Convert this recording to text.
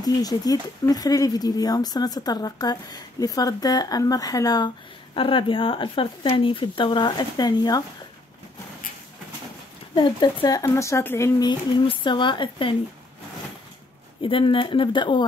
فيديو جديد. من خلال فيديو اليوم سنتطرق لفرض المرحلة الرابعة، الفرض الثاني في الدورة الثانية، مادة النشاط العلمي للمستوى الثاني. إذا نبدأ.